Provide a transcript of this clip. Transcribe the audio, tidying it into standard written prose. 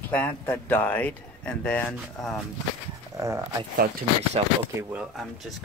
Plant that died, and then I thought to myself, okay, well, I'm just